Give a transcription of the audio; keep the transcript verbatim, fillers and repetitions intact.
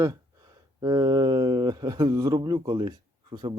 е- зроблю колись, що все.